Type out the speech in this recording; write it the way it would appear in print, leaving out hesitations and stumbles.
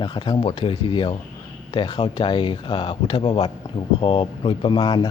นะครับทั้งหมดเลยทีเดียว แต่เข้าใจพุทธประวัติอยู่พอโดยประมาณนะ